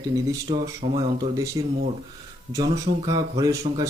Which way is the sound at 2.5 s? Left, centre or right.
Centre.